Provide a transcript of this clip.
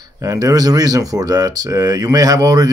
And there is a reason for that. You may have already